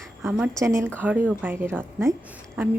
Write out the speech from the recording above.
আমার চ্যানেল ঘরে ও বাইরে রত্নায় আমি।